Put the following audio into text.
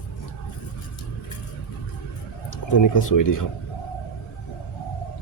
ต้นนี้ก็สวยดีครับ